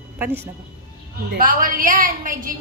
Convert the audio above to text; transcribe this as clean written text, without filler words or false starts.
Panis na ba? Hindi. Bawal yan! May